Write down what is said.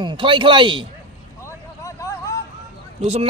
ខ្លីៗលូសំ